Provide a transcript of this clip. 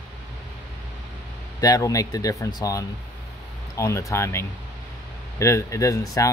That'll make the difference on the timing. It doesn't sound